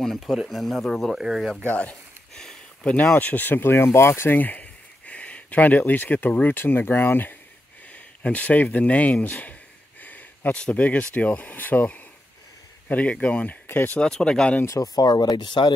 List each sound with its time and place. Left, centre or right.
0.0 s speech: centre
1.7 s speech: left
2.3 s a sound: centre
3.2 s speech: left
4.4 s speech: left
7.9 s a sound: left
10.5 s speech: left
13.7 s speech: left
13.9 s speech: centre
14.7 s speech: left